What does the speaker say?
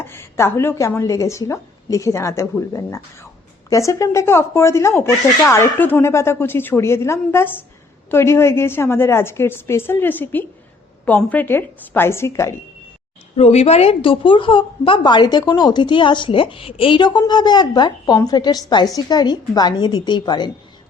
তাহলেও কেমন লেগেছিল লিখে জানাতে ভুলবেন না। গ্যাসের ফ্লেমটাকে অফ করে দিলাম, ওপর থেকে আরেকটু ধনে পাতা কুচি ছড়িয়ে দিলাম, ব্যাস তৈরি হয়ে গিয়েছে আমাদের আজকের স্পেশাল রেসিপি পমফ্রেটের স্পাইসি কারি। রবিবারের দুপুর হোক বা বাড়িতে কোনো অতিথি আসলে এই রকমভাবে একবার পমফ্রেটের স্পাইসি কারি বানিয়ে দিতেই পারেন।